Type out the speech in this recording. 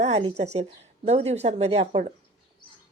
आलीच असेल. 9 दिवसांमध्ये आपण.